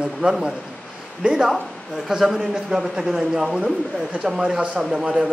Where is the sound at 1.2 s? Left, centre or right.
Centre.